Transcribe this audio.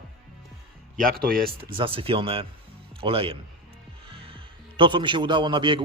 Jak to jest zasyfione olejem. To, co mi się udało na biegu.